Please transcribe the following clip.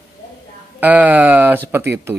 Seperti itu.